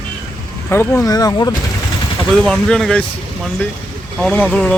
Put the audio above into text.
അവിടെ പോകണം നേരെ അങ്ങോട്ട്. അപ്പോൾ ഇത് വൺ വേ ആണ് ഗൈസ്. വണ്ടി അവിടെ മാത്രമേ.